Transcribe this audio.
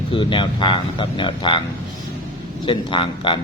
คือแนวทางนะครับแนวทาง เส้นทางการ